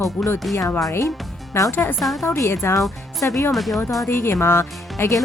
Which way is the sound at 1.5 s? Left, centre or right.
Left.